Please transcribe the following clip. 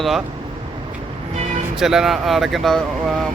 ചെല്ലാൻ അടയ്ക്കേണ്ട.